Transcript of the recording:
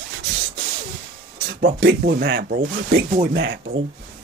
Bro, big boy mad, bro. Big boy mad, bro.